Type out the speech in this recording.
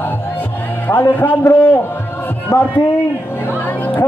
Alejandro Martín.